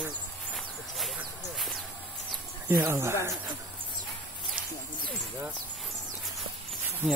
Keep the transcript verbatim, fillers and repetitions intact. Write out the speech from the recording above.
Ya Allah.